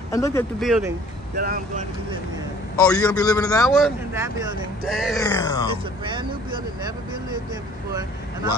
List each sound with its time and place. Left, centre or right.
0.1 s a man's voice: centre
0.6 s speech: centre
1.3 s speech: right
2.9 s a man's voice: centre
3.6 s speech: centre
4.1 s speech: centre
5.2 s a man's voice: centre
6.0 s speech: centre